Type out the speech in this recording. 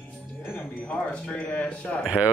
It's gonna be hard, straight ass shot. Hell.